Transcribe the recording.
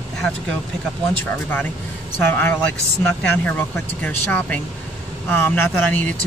have to go pick up lunch for everybody. So I like snuck down here real quick to go shopping. Not that I needed to.